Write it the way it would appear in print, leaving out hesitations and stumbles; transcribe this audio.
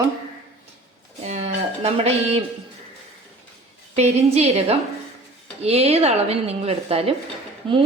നമ്മുടെ ഈ പെരിഞ്ജീരകം ഏതളവിന് നിങ്ങളെടുത്താലും.